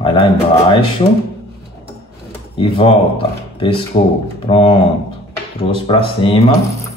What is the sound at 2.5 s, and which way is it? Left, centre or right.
Speech, centre.